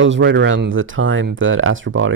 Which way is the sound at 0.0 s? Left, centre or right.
Right.